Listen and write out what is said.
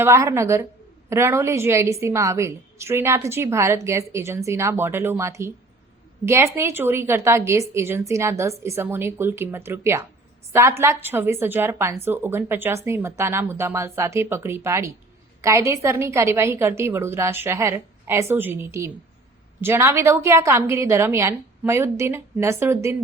જવાહરનગર રણોલી જીઆઈડીસીમાં આવેલ શ્રીનાથજી ભારત ગેસ એજન્સીના બોટલોમાંથી ગેસની ચોરી કરતા ગેસ એજન્સીના 10 ઇસમોને કુલ કિંમત રૂપિયા 7,26,549ની મત્તાના મુદ્દામાલ સાથે પકડી પાડી કાયદેસરની કાર્યવાહી કરતી વડોદરા શહેર એસઓજીની ટીમ. જણાવી દઉં કે આ કામગીરી દરમિયાન મયુદ્દીન નસરુદ્દીન.